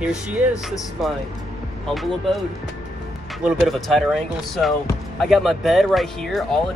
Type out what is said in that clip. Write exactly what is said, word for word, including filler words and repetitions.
Here she is. This is my humble abode. A little bit of a tighter angle. So I got my bed right here. All it